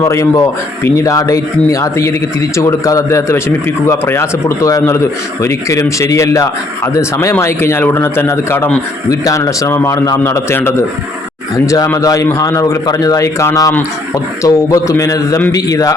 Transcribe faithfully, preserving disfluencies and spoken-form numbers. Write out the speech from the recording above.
പറയുമ്പോൾ പിന്നീട് ആ ഡേറ്റിന്, ആ തീയതിക്ക് തിരിച്ചു കൊടുക്കാതെ അദ്ദേഹത്തെ വിഷമിപ്പിക്കുക, പ്രയാസപ്പെടുത്തുക എന്നുള്ളത് ഒരിക്കലും ശരിയല്ല. അത് സമയമായി കഴിഞ്ഞാൽ ഉടനെ തന്നെ അത് കടം വീട്ടാനുള്ള ശ്രമമാണ് നാം നടത്തേണ്ടത്. അഞ്ചാമതായി മഹാനവറുകൾ പറഞ്ഞതായി കാണാം, ഒത്തൗബത്തു മിനദ്ദംബി ഇദാ.